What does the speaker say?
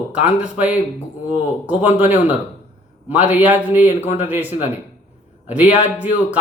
కాంగ్రెస్పై కోపంతోనే ఉన్నారు, మా రియాజ్ని ఎన్కౌంటర్ చేసిందని. రియాజ్.